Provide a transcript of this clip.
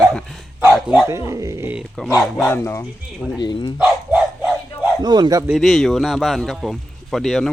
จากกรุงเทพก็มาบ้านน้องอุ๋งอิ๋ง นู่นครับดีๆอยู่หน้าบ้านครับผมพอดีเอาน้ำ